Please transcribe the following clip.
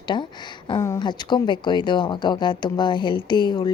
ಹಚ್ಕೊಬೇಕು ಇದು ಅವಾಗವಾಗ, ತುಂಬ ಹೆಲ್ತಿ. ಒಳ್ಳೆ.